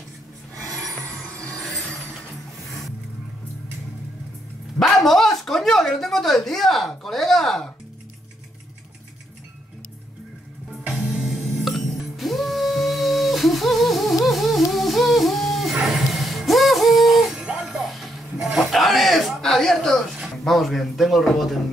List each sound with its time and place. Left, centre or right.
0.6 s filing: right
4.7 s speech: centre
10.8 s music: centre